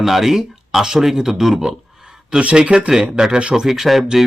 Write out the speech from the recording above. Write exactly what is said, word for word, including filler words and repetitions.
নারী আসলে কিন্তু দুর্বল। তো সেই ক্ষেত্রে ডাক্তার শফিক সাহেব যে